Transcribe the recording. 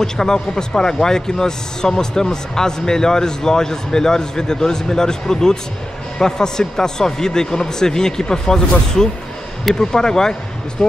Canal Compras Paraguai, aqui nós só mostramos as melhores lojas, melhores vendedores e melhores produtos para facilitar a sua vida. E quando você vir aqui para Foz do Iguaçu e para o Paraguai, estou